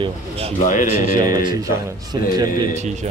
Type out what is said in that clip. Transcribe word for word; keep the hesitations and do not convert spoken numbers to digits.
来，七箱了，七箱了，瞬间变七箱。